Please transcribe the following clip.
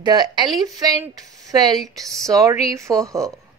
The elephant felt sorry for her.